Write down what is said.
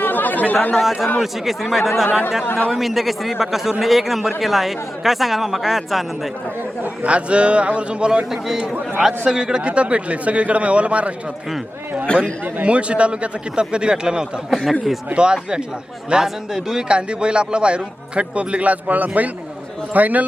मित्रांनो, आज मुळशी केसरी मैदान झालं आणि त्यात नवमी हिंद केसरी बकासूरने एक नंबर केला आहे. काय सांगाल मामा, काय आजचा आनंद आहे? आज आवर्जून बोला वाटतं की आज सगळीकडे किताब भेटले, सगळीकडे म्हणजे ऑल महाराष्ट्रात, पण मुळशी तालुक्याचा किताब कधी भेटला नव्हता. तो आज भेटला, लय आनंद आहे. दुई कांदी बैल आपला बाहेरून खट पब्लिकला आज पडला बैल फायनल.